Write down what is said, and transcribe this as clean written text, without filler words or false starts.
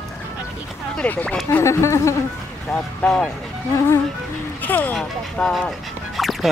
隠れてこっそり。やったー。やったー。